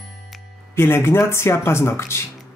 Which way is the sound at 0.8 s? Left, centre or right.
Left.